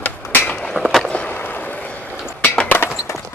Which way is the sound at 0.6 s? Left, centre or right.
Centre.